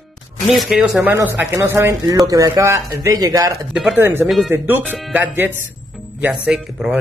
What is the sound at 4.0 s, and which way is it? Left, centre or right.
Speech, right.